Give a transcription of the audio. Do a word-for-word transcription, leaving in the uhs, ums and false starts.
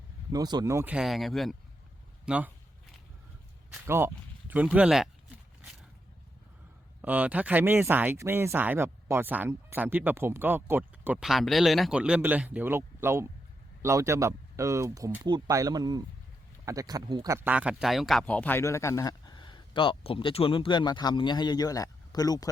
No สน no care ไงเพื่อน เนาะ ก็ชวนเพื่อนแหละ เอ่อถ้าใครไม่สายไม่สายแบบปลอดสารสารพิษแบบผมก็กดกดผ่านไปได้เลยนะ กดเลื่อนไปเลย เดี๋ยวเราเรา เราจะแบบเออผมพูดไปแล้วมัน อาจจะขัดหูขัดตาขัดใจต้องกราบขออภัยด้วยแล้วกันนะฮะ ก็ผมจะชวนเพื่อนๆมาทำตรงนี้ให้เยอะๆแหละเพื่อลูกเพื่อ